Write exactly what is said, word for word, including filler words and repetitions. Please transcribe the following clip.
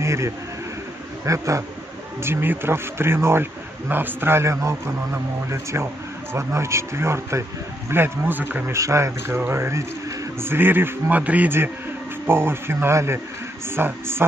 Мире. Это Димитров три ноль на Australian Open, он ему улетел в одной четвертой. Блять, музыка мешает говорить. Зверев в Мадриде в полуфинале. Са-